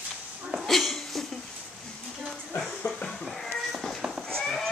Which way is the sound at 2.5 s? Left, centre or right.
Centre.